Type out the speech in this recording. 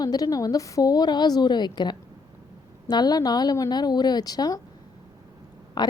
வந்துட்டு நான் வந்து 4 ஹவர்ஸ் ஊற வைக்கிறேன். நல்லா 4 மணி நேரம் ஊற வச்சா.